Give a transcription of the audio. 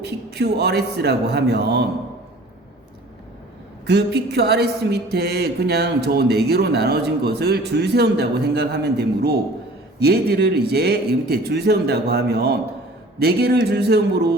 PQRS라고 하면 그 PQRS 밑에 그냥 저 4개로 나눠진 것을 줄 세운다고 생각하면 되므로 얘들을 이제 이 밑에 줄 세운다고 하면 4개를 줄 세움으로.